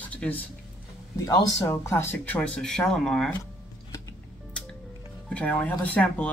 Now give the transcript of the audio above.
Is the also classic choice of Shalimar, which I only have a sample